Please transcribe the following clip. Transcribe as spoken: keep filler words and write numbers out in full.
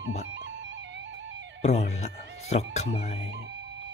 បាក់ប្រឡាក់ស្រុកខ្មែរ។